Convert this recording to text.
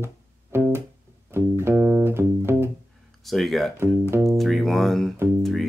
So you got 3, 1, 3,